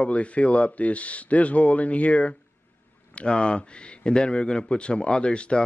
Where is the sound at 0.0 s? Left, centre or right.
Left.